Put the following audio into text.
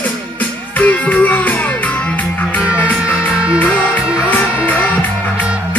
Free for all.